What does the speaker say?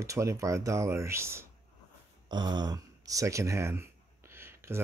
$25 secondhand, because